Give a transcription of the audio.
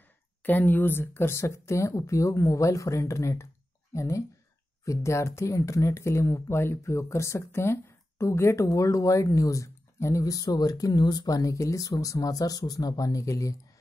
Can use कर सकते हैं उपयोग mobile for internet, यानी विद्यार्थी इंटरनेट के लिए मोबाइल उपयोग कर सकते हैं। To get world wide news, यानी विश्व भर की न्यूज़ पाने के लिए, समाचार सूचना पाने के लिए।